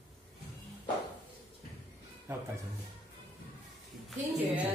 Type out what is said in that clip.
要改成什么？听觉。